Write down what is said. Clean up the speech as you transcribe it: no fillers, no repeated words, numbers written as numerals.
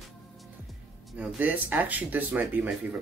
Now this might be my favorite